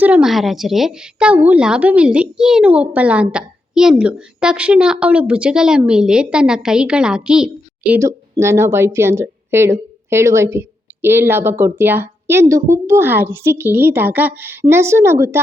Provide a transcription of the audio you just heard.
ಮಹಾರಾಜರೇ, ತಾವು ಲಾಭವಿಲ್ಲದೆ ಏನು ಒಪ್ಪಲ್ಲ ಅಂತ ಎಂದ್ಲು. ತಕ್ಷಣ ಅವಳ ಭುಜಗಳ ಮೇಲೆ ತನ್ನ ಕೈಗಳಾಕಿ, ಇದು ನನ್ನ ವೈಫಿ ಅಂದರೆ ಹೇಳು ಹೇಳು ವೈಫಿ, ಏನು ಲಾಭ ಕೊಡ್ತೀಯಾ ಎಂದು ಹುಬ್ಬು ಹಾರಿಸಿ ಕೇಳಿದಾಗ ನಸು ನಗುತ್ತಾ.